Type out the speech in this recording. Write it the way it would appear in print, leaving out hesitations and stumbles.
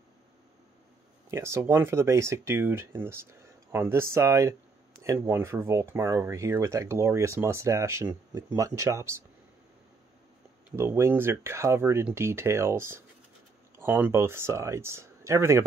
Yeah, so one for the basic dude in this on this side, and one for Volkmar over here with that glorious mustache and like mutton chops. The wings are covered in details on both sides. Everything about